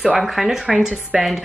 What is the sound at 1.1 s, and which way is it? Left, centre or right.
Speech, centre.